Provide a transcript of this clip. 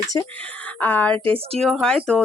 আর টেস্টিও হয়। তো।